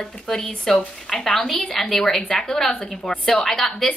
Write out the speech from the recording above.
Like the footies. So I found these and they were exactly what I was looking for. So I got this